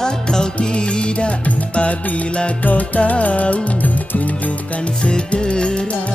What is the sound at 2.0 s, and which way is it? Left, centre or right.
Music, left.